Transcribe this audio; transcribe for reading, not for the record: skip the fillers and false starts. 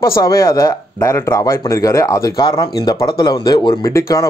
பர்பஸாகவே அதை director avoid பண்ணியிருக்காரு. அது காரணம் இந்த படத்தில் வந்து ஒரு மிடுக்கான